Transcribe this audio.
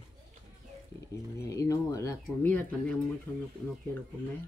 Y no, la comida también mucho no quiero comer.